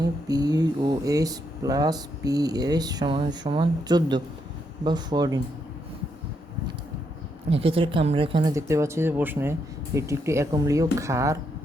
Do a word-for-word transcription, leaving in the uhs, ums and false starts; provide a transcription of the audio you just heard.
P O H plus P H সমান সমান চোদ্দো বা ফোরটিন। এক্ষেত্রে আমরা এখানে দেখতে পাচ্ছি যে প্রশ্নে এটি একটি একঅম্লীয় ক্ষার।